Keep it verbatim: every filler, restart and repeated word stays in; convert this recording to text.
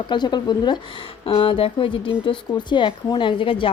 সকাল সকাল বন্ধুরা দেখো এই যে ডিম টোস্ট করছি, এখন এক জায়গায়।